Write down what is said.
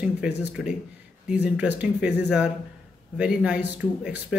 Phrases today. These interesting phrases are very nice to express.